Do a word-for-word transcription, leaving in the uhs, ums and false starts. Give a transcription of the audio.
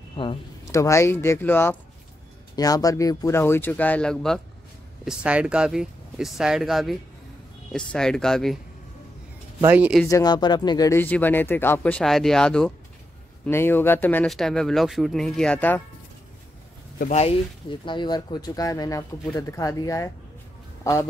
हाँ तो भाई देख लो आप, यहाँ पर भी पूरा हो ही चुका है लगभग, इस साइड का भी, इस साइड का भी, इस साइड का भी। भाई इस जगह पर अपने गणेश जी बने थे, आपको शायद याद हो, नहीं होगा तो मैंने उस टाइम पे ब्लॉग शूट नहीं किया था। तो भाई जितना भी वर्क हो चुका है मैंने आपको पूरा दिखा दिया है। अब।